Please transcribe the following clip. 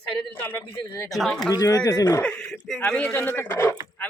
সাইডে দিলে তো আমরা ভিজে ভিজে যেতাম। ভিডিও হইতেছে নি? আমি এই জন্য তো।